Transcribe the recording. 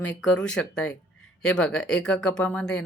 तुम्ही करू शकताय. हे बघा, एका कपामध्ये.